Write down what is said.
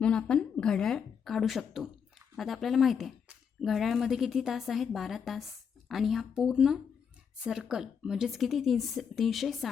म्हणून आपण घड्याळ काढू शकतो. आता आपल्याला माहिती आहे घड्याळमध्ये किती तास आहेत? 12 तास. आणि ह्या पूर्ण सर्कल म्हणजेच किती? 360.